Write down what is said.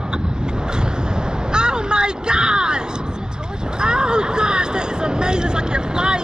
Oh my gosh! Oh gosh, that is amazing. It's like you're flying.